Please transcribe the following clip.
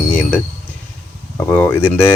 ഭംഗിയുണ്ട്. അപ്പോൾ ഇതിന്റെ